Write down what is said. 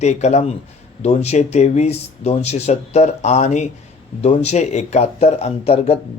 ते कलम 223, 270 आणि 271 अंतर्गत.